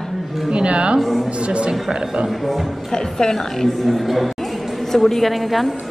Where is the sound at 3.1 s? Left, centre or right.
Left.